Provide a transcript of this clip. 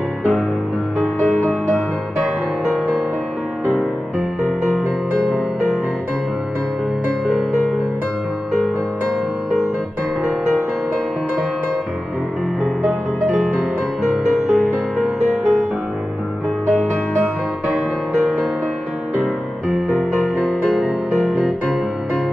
(no speech)